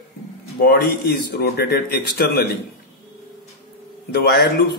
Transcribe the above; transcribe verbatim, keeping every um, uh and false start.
Body is rotated externally. The wire loops.